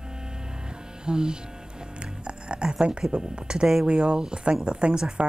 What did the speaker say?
I think people today, we all think that things are far